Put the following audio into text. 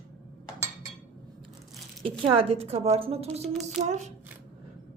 2 adet kabartma tozumuz var.